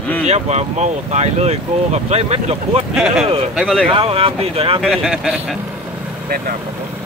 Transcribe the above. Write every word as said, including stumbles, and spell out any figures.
เจี๊ยบว่าเมาตายเลยโกกับไส้เม็ดหยกขวดเออ ไปมาเลยครับ ห้ามที่จอยห้ามที่ แนะนำครับผม